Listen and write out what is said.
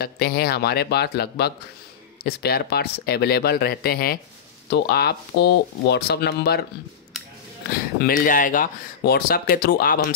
सकते हैं। हमारे पास लगभग spare parts available रहते हैं, तो आपको व्हाट्सअप नंबर मिल जाएगा। व्हाट्सअप के थ्रू आप हम।